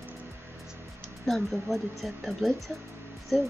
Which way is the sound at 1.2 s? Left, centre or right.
Centre.